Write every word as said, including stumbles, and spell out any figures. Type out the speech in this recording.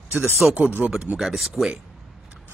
To the so-called Robert Mugabe Square.